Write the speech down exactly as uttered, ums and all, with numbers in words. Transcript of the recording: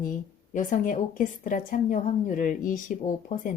여성의 오케스트라 참여 확률을 이십오 퍼센트.